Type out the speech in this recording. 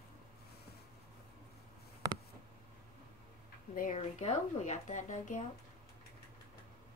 There we go. We got that dug out.